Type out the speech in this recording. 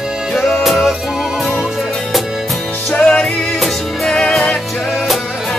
Je voeten, ze is met je.